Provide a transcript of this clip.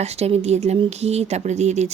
লাস্টে আমি দিয়ে দিলাম ঘি, তারপরে দিয়ে দিয়েছি।